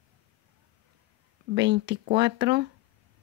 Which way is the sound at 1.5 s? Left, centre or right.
Centre.